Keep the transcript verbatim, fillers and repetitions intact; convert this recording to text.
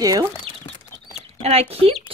Do. And I keep